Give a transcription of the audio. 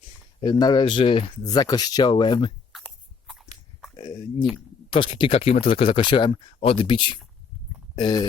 Należy za kościołem, nie, troszkę kilka kilometrów za kościołem odbić.